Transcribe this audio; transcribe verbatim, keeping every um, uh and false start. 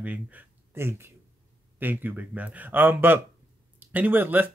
Thank you. Thank you, big man. Um, but anyway, let's